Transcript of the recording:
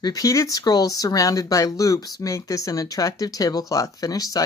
Repeated scrolls surrounded by loops make this an attractive tablecloth. Finished side.